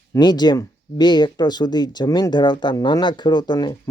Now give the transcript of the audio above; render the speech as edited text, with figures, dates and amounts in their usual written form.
જેમ 2 હેક્ટર સુધી જમીન ધરાવતા નાના ખેડૂતોને.